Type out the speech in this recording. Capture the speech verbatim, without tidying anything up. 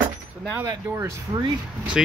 So now that door is free. So